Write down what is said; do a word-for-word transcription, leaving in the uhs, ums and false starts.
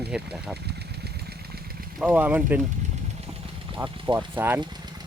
เฮ็ดนะครับ เพราะว่ามันเป็น ผักปลอดสาร